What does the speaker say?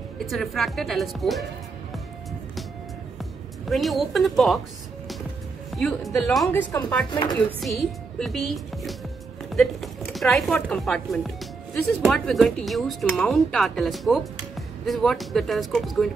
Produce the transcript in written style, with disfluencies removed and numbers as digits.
It's a refractor telescope. When you open the box, the longest compartment you'll see will be the tripod compartment. This is what we're going to use to mount our telescope. This is what the telescope is going to